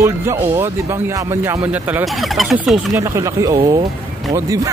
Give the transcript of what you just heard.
Gold niya, oh, di ba? Ang yaman-yaman niya talaga. Tapos yung suso niya laki-laki, oh. Oh, di ba?